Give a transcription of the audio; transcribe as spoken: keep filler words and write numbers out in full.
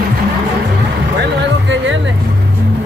Bueno, algo que llene.